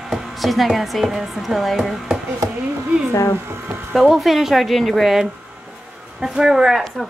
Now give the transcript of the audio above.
She's not going to see this until later. So, but we'll finish our gingerbread. That's where we're at so